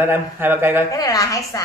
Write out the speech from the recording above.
Em hai ba cây coi. Cái này là hải sản.